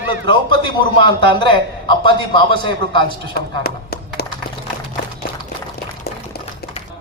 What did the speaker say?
ದ್ರೌಪದಿ ಮುರ್ಮು ಅಂತ ಅಂದ್ರೆ ಅಪ್ಪಾಜಿ ಬಾಬಾ ಸಾಹೇಬ್ರು ಕಾನ್ಸ್ಟಿಟ್ಯೂಷನ್ ಕಾರಣ.